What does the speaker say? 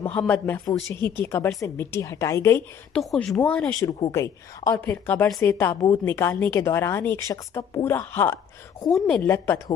मोहम्मद महफूज शहीद की कब्र से मिट्टी हटाई गई तो खुशबू आना शुरू हो गई और फिर कब्र से ताबूत निकालने के दौरान एक शख्स का पूरा हाथ खून में लथपथ हो।